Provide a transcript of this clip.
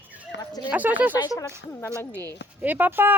আসো, আসো, আসো, ঠান্ডা লাগবে। এ পাপা।